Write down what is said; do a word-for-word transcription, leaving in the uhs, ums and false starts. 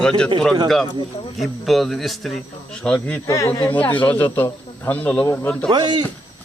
তুরজ্ঞা দিব্য স্ত্রী সঘিত গতিমতি রজত ধান্য লববন্ত।